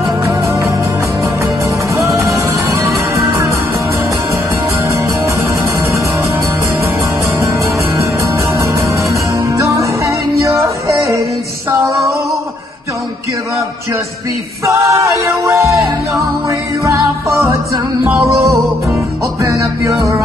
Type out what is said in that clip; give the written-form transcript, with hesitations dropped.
Don't hang your head in sorrow. Don't give up just before you win. Don't wait round for tomorrow. Open up your